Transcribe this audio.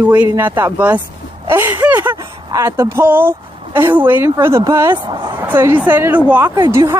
Waiting at that bus, at the pole, waiting for the bus. So I decided to walk. I do have